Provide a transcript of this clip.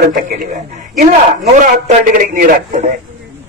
ಅಂತ ಕೇಳಿದೆ. ಇಲ್ಲ, 110 ಹಳ್ಳಿಗಳಿಗೆ ನೀರಾಗ್ತದೆ.